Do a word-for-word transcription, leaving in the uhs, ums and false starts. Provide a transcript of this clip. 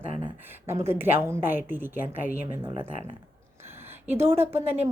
നമുക്ക് ഗ്രൗണ്ടായിട്ടിരിക്കാൻ കഴിയുമെന്നുള്ളതാണ്. ഇതോടൊപ്പം തന്നെ.